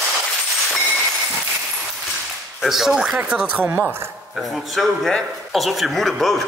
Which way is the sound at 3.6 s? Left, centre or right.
Right.